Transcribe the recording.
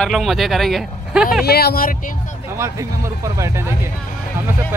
लोग मजे करेंगे। और ये हमारे टीम मेंबर ऊपर बैठे हैं, देखिए हम लोग से।